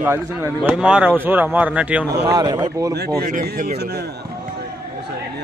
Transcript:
भाई मार आओ छोरा मार नटिया उनको मार है भाई बॉल।